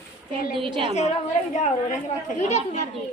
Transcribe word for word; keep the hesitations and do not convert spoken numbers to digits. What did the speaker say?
তেল দুইটা। দুইটা তোমার।